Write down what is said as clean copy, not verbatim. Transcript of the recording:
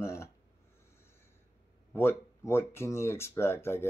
What can you expect, I guess?